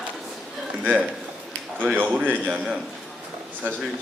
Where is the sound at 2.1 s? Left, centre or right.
Right.